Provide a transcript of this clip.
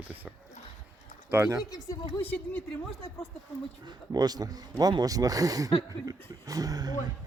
Таня. Великий всемогущий Дмитрий, можна я просто помочу? Можна. Вам можна. Ой.